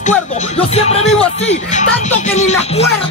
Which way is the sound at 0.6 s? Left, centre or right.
Centre.